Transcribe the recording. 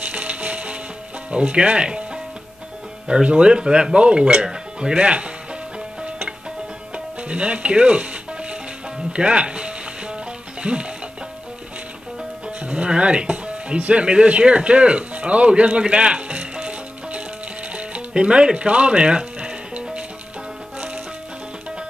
Okay. There's the lid for that bowl there. Look at that. Isn't that cute? Okay. Alrighty. He sent me this here too. Oh, just look at that. He made a comment.